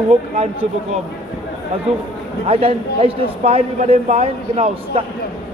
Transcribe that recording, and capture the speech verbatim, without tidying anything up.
Hook reinzubekommen. Versuch, halt dein rechtes Bein über dem Bein, genau.